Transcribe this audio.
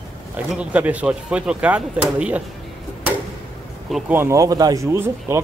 A junta do cabeçote foi trocada, tá ela aí, ó. Colocou uma nova da Jusa. Coloca.